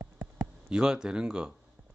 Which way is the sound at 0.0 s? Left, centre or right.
Right.